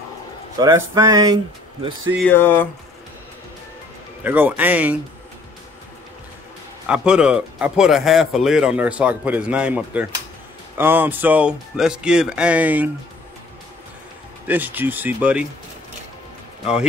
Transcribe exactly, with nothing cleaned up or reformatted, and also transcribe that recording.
So that's Fang. Let's see, uh, there go Aang. I put a I put a half a lid on there so I can put his name up there. Um, so let's give Aang this juicy buddy. Oh, he.